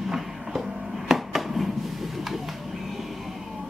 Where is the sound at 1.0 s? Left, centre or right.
Centre.